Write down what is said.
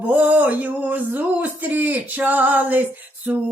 Зустрічались.